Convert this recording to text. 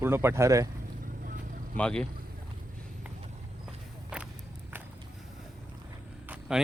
पूर्ण पठार आहे मागे. आणि.